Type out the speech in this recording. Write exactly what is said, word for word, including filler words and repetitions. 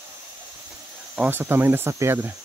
Nossa, o tamanho dessa pedra.